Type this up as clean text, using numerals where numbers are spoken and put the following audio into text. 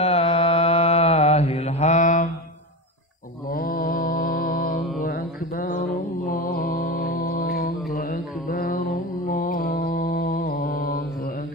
Walillahil hamd. Allahu akbar, Allahu akbar, Allahu.